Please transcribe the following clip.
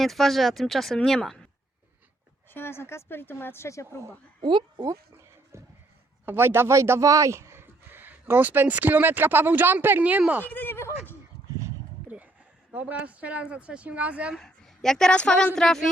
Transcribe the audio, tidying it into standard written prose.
Twarzy, a tymczasem nie ma. Siema, jestem Kasper i to moja trzecia próba. Up, up. Dawaj, dawaj, dawaj. Rozpęd z kilometra, Paweł Jumper nie ma. Nigdy nie wychodzi. Dobra, strzelam za trzecim razem. Jak teraz Fabian trafi,